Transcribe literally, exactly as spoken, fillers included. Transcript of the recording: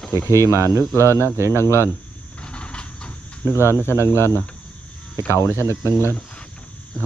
Thì khi mà nước lên á, thì nó nâng lên, nước lên nó sẽ nâng lên nè, cái cầu nó sẽ được nâng lên.